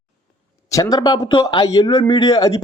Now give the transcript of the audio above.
చంద్రబాబుతో ఆ yellow media.